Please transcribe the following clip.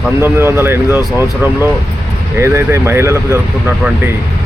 1908వ సంవత్సరంలో ఏదైతే మహిళలకు జరుగుతున్నటువంటి